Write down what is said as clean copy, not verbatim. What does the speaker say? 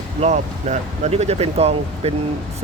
รอบนะตอนนี้ก็จะเป็นกองเป็น